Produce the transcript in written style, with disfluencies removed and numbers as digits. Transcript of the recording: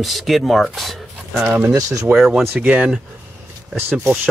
Skid marks. And this is where, once again, a simple